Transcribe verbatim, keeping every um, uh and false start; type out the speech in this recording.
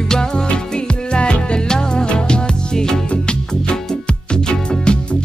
Won't be like the lost sheep.